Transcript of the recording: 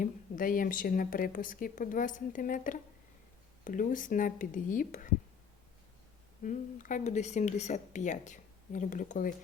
Даємо ще на припуски по 2 см, плюс на підгиб, хай буде 75. Я люблю, коли